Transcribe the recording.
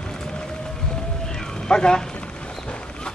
Пока.